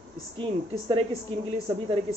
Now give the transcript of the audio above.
Skin, किस तरह की स्किन के लिए? सभी तरह की।